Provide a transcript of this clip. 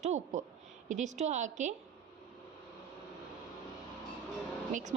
ಉಪ್ಪು ಇದಿಷ್ಟು ಹಾಕಿ ಮಿಕ್ಸ್.